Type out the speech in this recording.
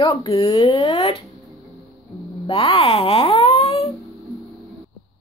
Good. Bye.